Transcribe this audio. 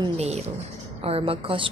Thumbnail or mag-custom.